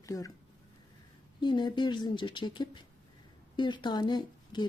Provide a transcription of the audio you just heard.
Topluyorum. Yine bir zincir çekip bir tane geri.